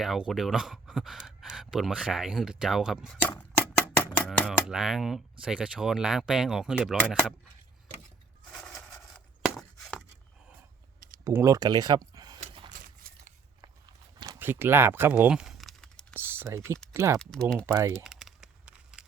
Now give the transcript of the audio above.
เอาคนเดียวเนาะ เปิดมาขายให้เจ้าครับ อ้าวล้างใส่กระชอนล้างแป้งออกให้เรียบร้อยนะครับ ปรุงรสกันเลยครับ พริกลาบครับผม ใส่พริกลาบลงไป